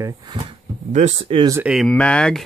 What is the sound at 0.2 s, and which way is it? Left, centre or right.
Speech, right.